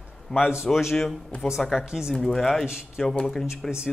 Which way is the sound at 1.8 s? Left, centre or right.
Centre.